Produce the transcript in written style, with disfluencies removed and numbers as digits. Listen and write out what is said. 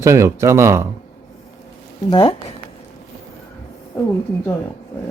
점이 없잖아. 네? 왜 공통점이 없어요?